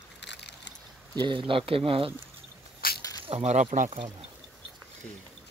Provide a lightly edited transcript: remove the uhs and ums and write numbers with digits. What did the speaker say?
ये इलाके में हमारा अपना काम है।